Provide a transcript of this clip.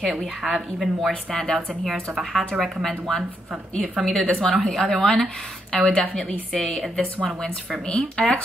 We have even more standouts in here, so if I had to recommend one from either this one or the other one, I would definitely say this one wins for me. I